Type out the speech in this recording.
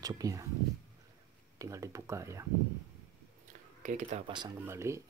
Cuknya tinggal dibuka ya. Oke, kita pasang kembali.